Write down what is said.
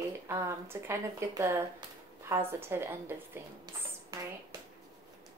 To kind of get the positive end of things, right?